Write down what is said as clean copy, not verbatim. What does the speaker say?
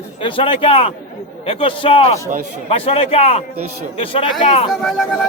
100 টাকা, 2100, 2200 টাকা, 2300 টাকা।